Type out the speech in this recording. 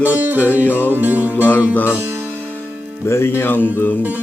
Gökte yağmurlarda ben yandım.